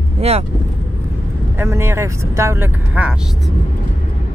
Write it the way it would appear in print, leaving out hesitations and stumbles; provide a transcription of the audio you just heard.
Ja. En meneer heeft duidelijk haast.